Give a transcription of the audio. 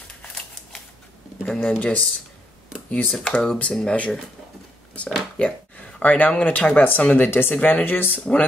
And then just use the probes and measure. So, yeah. Alright, now I'm going to talk about some of the disadvantages. One of